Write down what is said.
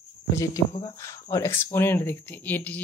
Positive होगा। और exponent देखते हैं, ए।